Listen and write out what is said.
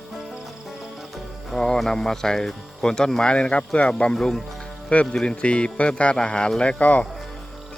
ก็นำมาใส่โคนต้นไม้เลยนะครับ เพื่อบำรุงเพิ่มจุลินทรีย์เพิ่มธาตุอาหารและก็